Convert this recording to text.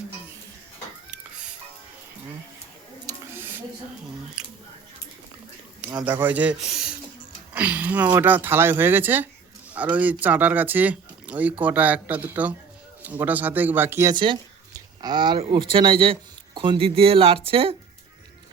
আর দেখো এই যে ওটা থালায় হয়ে গেছে, আর ওই চাটার কাছে ওই কটা একটা দুটো গোটা সাথে বাকি আছে, আর উঠছে না, এই যে খুন্তি দিয়ে লাড়ছে।